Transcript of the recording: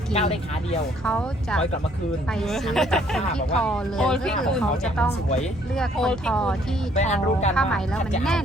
ก้าวได้ขาเดียว เขาจะ ถอยกลับมาคืน ไปซื้อจากคนที่ทอเลยก็คือเขาจะต้อง สวย เลือกคนทอที่ทอผ้าไหมแล้วมันแน่น